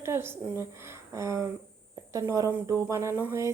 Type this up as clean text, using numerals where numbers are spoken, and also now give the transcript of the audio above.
একটা নরম ডো বানানো হয়ে।